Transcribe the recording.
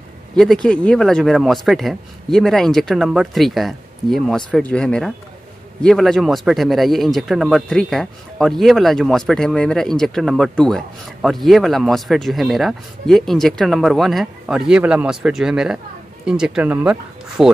ये देखिए, ये वाला जो मेरा मॉसफेट है ये मेरा इंजेक्टर नंबर 3 का है। ये मॉसफेट जो है मेरा, ये वाला जो मॉसफेट है मेरा ये इंजेक्टर नंबर 3 का है, और ये वाला जो मॉसफेट है मेरा इंजेक्टर नंबर 2 है, और ये वाला मॉसफेट जो है मेरा ये इंजेक्टर नंबर 1 है, और ये वाला मॉसफेट जो है मेरा इंजेक्टर नंबर 4।